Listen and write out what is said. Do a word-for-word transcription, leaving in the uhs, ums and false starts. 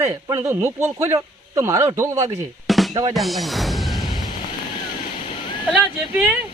પણ જો હું પોલ ખોલ્યો તો મારો ઢોલ વાગશે. દવા દે હંગાહી. અલા જેપી.